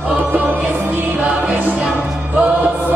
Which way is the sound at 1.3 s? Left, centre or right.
Right.